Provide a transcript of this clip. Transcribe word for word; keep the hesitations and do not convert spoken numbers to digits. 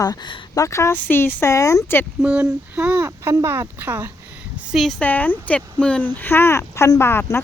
ราคา สี่แสนเจ็ดหมื่นห้าพัน บาทค่ะ สี่แสนเจ็ดหมื่นห้าพัน บาทนะคะ